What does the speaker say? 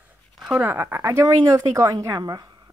Hold on, I don't really know if they got in camera.